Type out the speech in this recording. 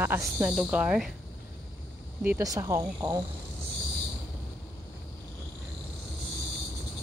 Taas na lugar dito sa Hong Kong.